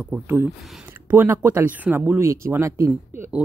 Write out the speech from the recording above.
Koto oyo mpo nakɔta lisusu na bulu yeki wana te.